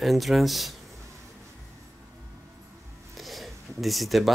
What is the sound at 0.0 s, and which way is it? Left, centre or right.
Speech, centre.